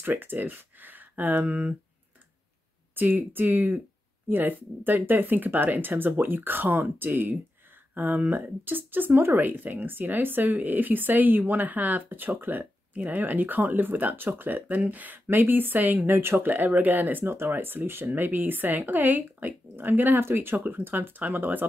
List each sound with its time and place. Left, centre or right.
0.0 s speech: right
2.9 s speech: right
16.1 s speech: right